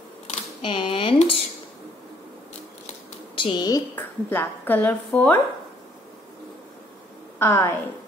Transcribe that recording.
And take black color for eye.